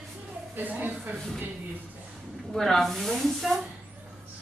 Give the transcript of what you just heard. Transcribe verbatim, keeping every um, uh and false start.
Выравниваемся.